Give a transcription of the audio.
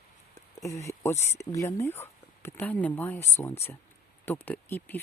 Ось для них питань немає сонця. Тобто і